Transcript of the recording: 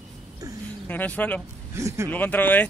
En el suelo. Y luego entró este.